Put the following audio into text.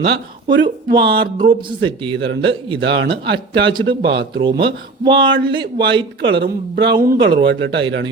ഒരു wardrobes set ചെയ്തിട്ടുണ്ട്. ഇതാണ് അറ്റാച്ച്ഡ് ബാത്റൂം. വാളിൽ വൈറ്റ് കളറും ബ്രൗൺ കളറുമായിട്ടുള്ള ടൈലാണ്.